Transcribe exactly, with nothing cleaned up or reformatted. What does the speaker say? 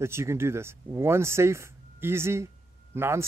that you can do this. One safe, easy, non